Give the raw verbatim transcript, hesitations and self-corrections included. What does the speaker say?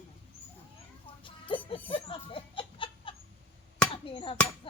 นี่นะภาษา